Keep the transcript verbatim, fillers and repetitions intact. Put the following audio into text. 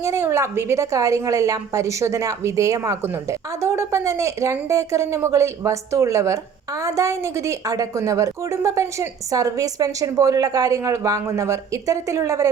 ഇങ്ങനെയുള്ള വിവിധ കാര്യങ്ങളെല്ലാം പരിശോധന വിധേയമാക്കുന്നുണ്ട്. അതോടൊപ്പം തന്നെ രണ്ടേക്കറിന് മുകളിൽ വസ്തു ഉള്ളവർ, ആദായ നികുതി അടക്കുന്നവർ, കുടുംബ pension, service pension പോലുള്ള കാര്യങ്ങൾ വാങ്ങുന്നവർ, ഇത്തരത്തിലുള്ളവരെ.